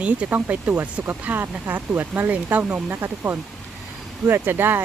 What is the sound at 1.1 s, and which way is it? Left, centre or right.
Speech, right.